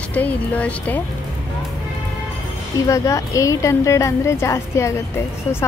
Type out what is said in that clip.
ಅಷ್ಟೇ, ಇಲ್ಲೂ ಅಷ್ಟೇ. ಇವಾಗ 800 ಅಂದರೆ ಜಾಸ್ತಿ ಆಗುತ್ತೆ. ಸೊ.